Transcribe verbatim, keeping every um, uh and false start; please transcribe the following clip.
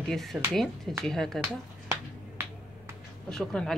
ديال السردين تجي هكذا. وشكرا على.